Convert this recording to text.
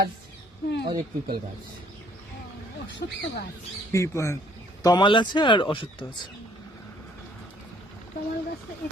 और एक पीपल गाछ। অশ্বত্থ গাছ। তমাল আছে আর অশ্বত্থ আছে। তমাল গাছ।